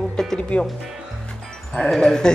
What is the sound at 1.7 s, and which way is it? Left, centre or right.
Speech, centre.